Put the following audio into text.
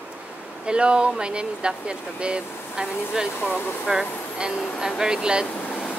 Hello, my name is Dafi Altabeb. I'm an Israeli choreographer and I'm very glad.